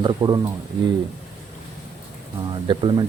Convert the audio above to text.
అందరు కూడాను ఈ డిప్లొమెంట్.